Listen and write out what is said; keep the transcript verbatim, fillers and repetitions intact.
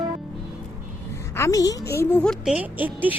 আমি এই মুহূর্তে একটি।